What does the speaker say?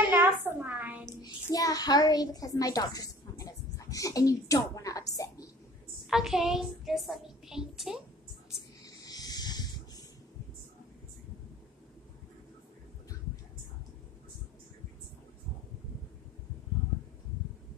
Nail salon. Yeah, hurry, because my doctor's appointment is in front, and you don't want to upset me. Okay, just let me paint it.